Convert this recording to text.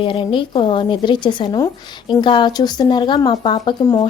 నిద్ర ఇచ్చేసాను. ఇంకా చూస్తున్నారుగా మా పాపకి.